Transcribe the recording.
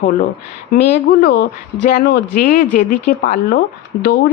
হলো। মেয়েগুলো যেন যে যেদিকে পারল দৌড়ে।